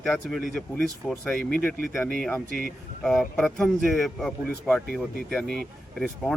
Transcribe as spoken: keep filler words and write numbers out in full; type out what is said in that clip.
त्याचवेळी जे police force आहे, immediately त्यांनी आमची अ, प्रथम जे अ, पोलीस पार्टी होती त्यांनी रिस्पॉन्ड.